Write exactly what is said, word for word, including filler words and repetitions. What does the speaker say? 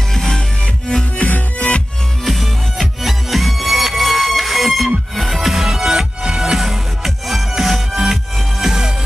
(no speech)